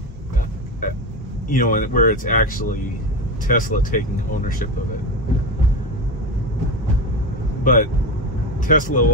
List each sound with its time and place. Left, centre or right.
1.5 s speech: left
7.6 s speech: left